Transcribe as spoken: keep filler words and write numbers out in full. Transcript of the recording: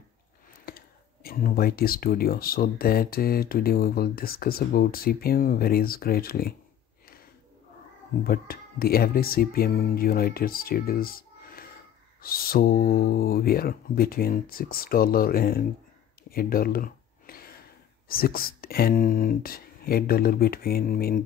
in Y T Studio. So that uh, today we will discuss about C P M varies greatly, but the average C P M in United States is so where between six dollars and eight dollars, six and eight dollar between mean.